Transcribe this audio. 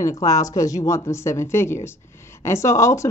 In the clouds because you want them seven figures. And so ultimately,